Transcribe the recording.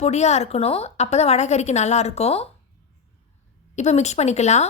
பொடியாக இருக்கணும், அப்போ தான் வடகறிக்கு நல்லாயிருக்கும். இப்போ மிக்ஸ் பண்ணிக்கலாம்.